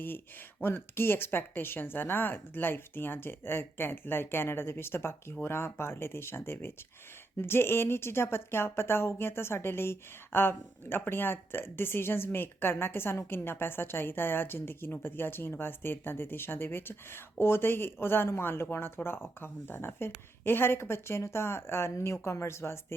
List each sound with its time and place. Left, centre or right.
0.6 s speech: left